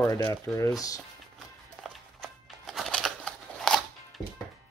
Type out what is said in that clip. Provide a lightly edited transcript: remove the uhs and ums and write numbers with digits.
Adapter is.